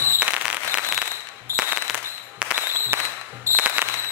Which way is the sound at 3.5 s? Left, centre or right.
Right.